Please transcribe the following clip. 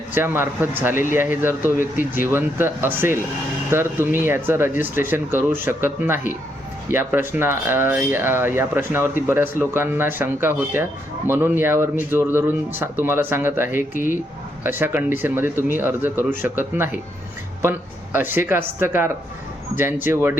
त्याच्यामार्फत झालेली आहे, जर तो व्यक्ती जिवंत असेल तर तुम्ही याचं रजिस्ट्रेशन करू शकत नाही. या प्रश्नावरती बऱ्याच लोकांना शंका होत्या, म्हणून यावर मी जोर धरून तुम्हाला सांगत आहे की अशा कंडिशनमध्ये तुम्ही अर्ज करू शकत नाही. पण असे कास्तकार ज्यांचे वडील